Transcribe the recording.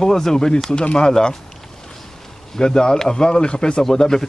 הבחור הזה הוא בן יסוד המעלה, גדל, עבר לחפש עבודה.